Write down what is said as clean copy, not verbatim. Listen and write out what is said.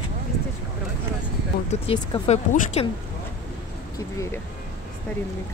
Местечко прям хорошее. Тут есть кафе «Пушкин». Такие двери старинные.